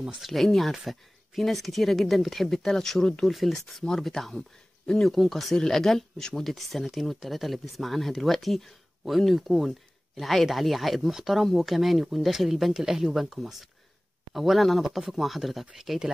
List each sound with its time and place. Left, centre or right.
0.1 s speech: centre
3.3 s speech: centre
4.8 s speech: centre
5.1 s speech: centre